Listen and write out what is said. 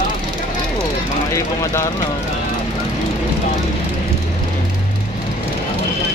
Oh, mga ibong Adarna, oh.